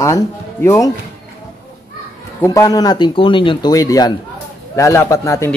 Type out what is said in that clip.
Yung kung paano natin kunin yung tuwid yan. Lalapat natin.